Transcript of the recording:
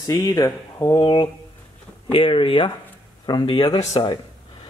See the whole area from the other side.